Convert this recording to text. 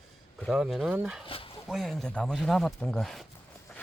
그 다음에는 위에 이제 나머지 남았던 거.